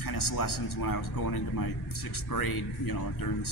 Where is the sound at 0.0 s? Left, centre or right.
Left.